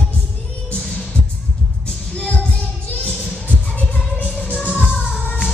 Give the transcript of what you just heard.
Lil G, everybody make some noise.